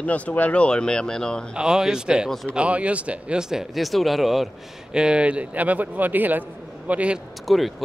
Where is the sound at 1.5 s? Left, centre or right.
Centre.